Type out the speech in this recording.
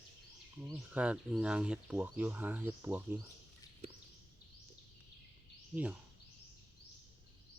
โอ้ย ข้าย่างเห็ดปวกอยู่ หาเห็ดปวกอยู่ เนี่ย